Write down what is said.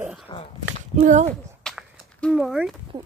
No. Mark.